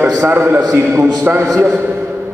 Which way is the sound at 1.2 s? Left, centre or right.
Right.